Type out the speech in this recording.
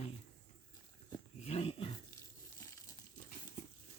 ใช่